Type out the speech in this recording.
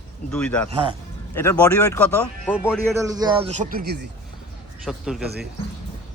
দুই দাঁত। হ্যাঁ। এটার বডি ওয়েট কত? বডি এটা হলো যে 70 কেজি। 70 কেজি।